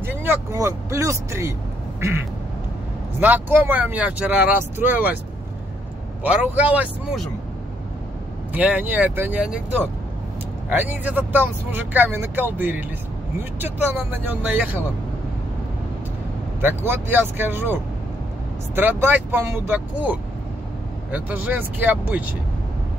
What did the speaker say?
Денек вот, плюс 3. Знакомая у меня вчера расстроилась, поругалась с мужем. Не, это не анекдот. Они где-то там с мужиками наколдырились. Ну, что-то она на него наехала. Так вот я скажу, страдать по мудаку — это женский обычай.